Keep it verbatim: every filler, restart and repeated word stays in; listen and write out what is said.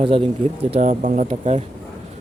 হাজার রিঙ্গিত, যেটা বাংলা টাকায়।